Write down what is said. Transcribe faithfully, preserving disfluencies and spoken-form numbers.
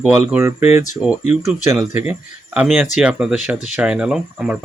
গোয়ালঘরের page ও YouTube channel থেকে। আমি আছি আপনাদের সাথে শাহিন আলম। আমার।